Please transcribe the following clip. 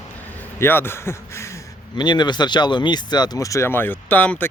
Мені не вистачало місця, тому що я маю там.